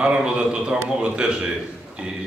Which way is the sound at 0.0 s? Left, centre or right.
Centre.